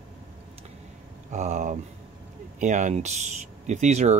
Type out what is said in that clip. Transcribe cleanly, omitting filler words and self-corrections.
And if these are